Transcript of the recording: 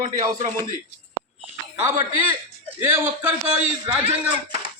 అవసరం ఉంది. కాబట్టి ఏ ఒక్కరితో ఈ రాజ్యాంగం.